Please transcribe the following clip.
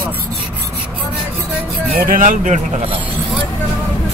মোটেন আলু 150 টাকা দাম।